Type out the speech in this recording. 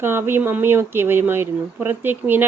കാവ്യയും അമ്മയുമൊക്കെ വരുമായിരുന്നു. പുറത്തേക്ക്.